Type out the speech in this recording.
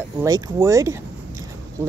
Lakewood.